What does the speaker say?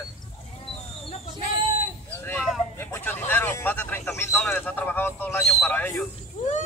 Sí, y mucho dinero, más de 30,000 dólares ha trabajado todo el año para ellos.